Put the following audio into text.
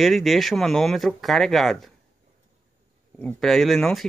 Ele deixa o manômetro carregado, para ele não ficar.